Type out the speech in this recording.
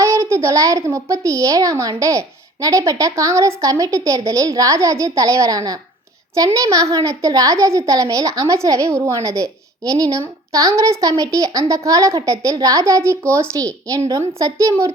1937ஆம் ஆண்டு நடைபெற்ற காங்கிரஸ் கமிட்டி தேர்தலில் ராஜாஜி தலைவரானார். சென்னை மாகாணத்தில் ராஜாஜி தலைமையில் அமைச்சரவை உருவானது. எனினும் காங்கிரஸ் கமிட்டி அந்த காலகட்டத்தில் ராஜாஜி கோஷ்டி என்றும் சத்தியமூர்த்தி.